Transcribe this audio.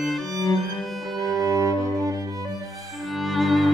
(no speech)